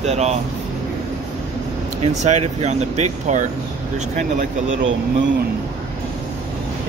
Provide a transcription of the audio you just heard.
That off. Inside of here on the big part, there's kind of like a little moon.